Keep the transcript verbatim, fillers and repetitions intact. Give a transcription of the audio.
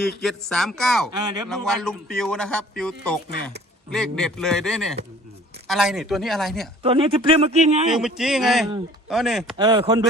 เจ็ดสามเก้า เออเดี๋ยว รางวัลลุงปิวนะครับ ปิวตกเนี่ย เลขเด็ดเลยด้วยเนี่ย อะไรเนี่ยตัวนี้อะไรเนี่ย ตัวนี้ที่ปลิวเมื่อกี้ไง ปิวเมื่อกี้ไงเออนี่ เออคนดู